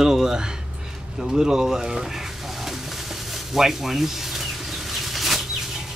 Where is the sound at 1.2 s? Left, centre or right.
Centre.